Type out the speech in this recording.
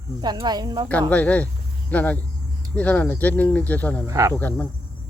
กันไว้มันบ่พอ กันไว้เลยนั่นน่ะมีเท่านั้นแหละ7117เท่านั้นแหละ ครับ ตัวกันมัน